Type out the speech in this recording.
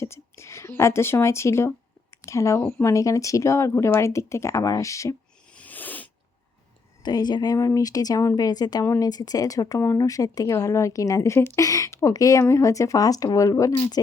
এত সময় ছিল খেলাও, মানে এখানে ছিল, আবার ঘুরে বাড়ির দিক থেকে আবার আসছে। তো এই জায়গায় আমার মিষ্টি যেমন বেড়েছে তেমন নেচেছে। ছোটো মানুষ, এর থেকে ভালো আর কি নাচবে। ওকেই আমি হচ্ছে ফার্স্ট বলবো নাচে।